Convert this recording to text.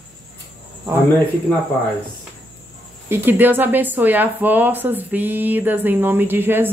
Ó. Amém, fique na paz. E que Deus abençoe as vossas vidas, em nome de Jesus.